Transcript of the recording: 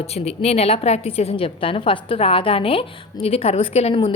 వచ్చింది. నేను ఎలా ప్రాక్టీస్ చేసాను చెప్తాను. ఫస్ట్ రాగానే ఇది కర్వ్ స్కేల్ అని ముందే.